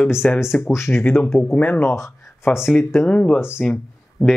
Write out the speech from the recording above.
Observa esse custo de vida um pouco menor, facilitando assim